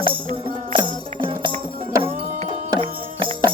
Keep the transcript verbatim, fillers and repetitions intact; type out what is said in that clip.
লোকনাথ কেমন ধন।